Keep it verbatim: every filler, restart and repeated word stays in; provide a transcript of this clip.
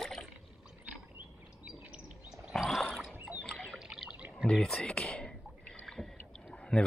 Дивіться, який.